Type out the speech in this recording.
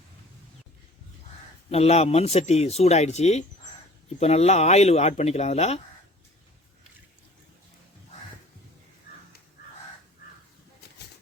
நல்லா மண் சட்டி சூடாயிடுச்சு. இப்போ நல்லா ஆயில் ஆட் பண்ணிக்கலாம் அதில்.